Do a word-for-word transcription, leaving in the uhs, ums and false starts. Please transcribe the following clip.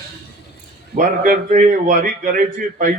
वारकऱ्याचं हे वारी करायची पाहिजे.